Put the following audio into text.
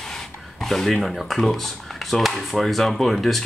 the lint on your clothes. So if, for example, in this